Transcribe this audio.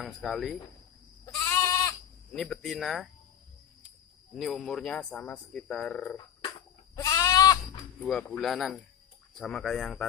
Sekali. Ini betina. Ini umurnya sama sekitar 2 bulanan, sama kayak yang tadi.